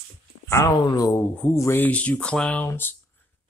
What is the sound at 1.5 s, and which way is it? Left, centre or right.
Speech, left.